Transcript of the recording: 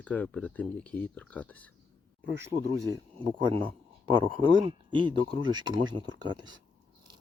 Чекаю перед тим, як її торкатися. Пройшло, друзі, буквально пару хвилин, і до кружечки можна торкатися.